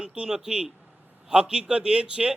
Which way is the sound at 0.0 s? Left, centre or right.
Centre.